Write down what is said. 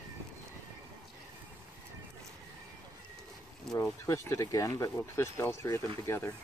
We'll twist it again, but we'll twist all three of them together.